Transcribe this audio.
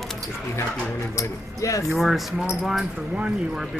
Just be happy you weren't invited. Yes. You are a small blind for one. You are big.